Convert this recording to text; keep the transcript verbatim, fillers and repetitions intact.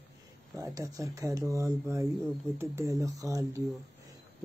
Vate qir kerdo albayî yo, butu delikanlî yo.